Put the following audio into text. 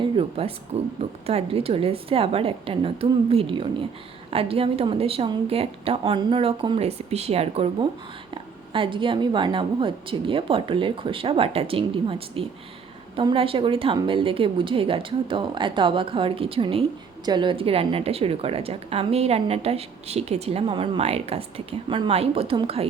Rupa's cookbook. তো আজকে চলে এসেছে আবার একটা নতুন ভিডিও নিয়ে। আজকে আমি তোমাদের সঙ্গে একটা অন্যরকম রেসিপি শেয়ার করব। আজকে আমি বানাবো হচ্ছে গিয়ে পটলের খোসা বাটা চিংড়ি মাছ দিয়ে। তোমরা আশা করি থাম্বনেল দেখে বুঝেই গেছো, তো এত অবাক হওয়ার কিছু নেই। চলো আজকে রান্নাটা শুরু করা যাক। আমি এই রান্নাটা শিখেছিলাম আমার মায়ের কাছ থেকে। আমার মাই প্রথম খাইয়ে।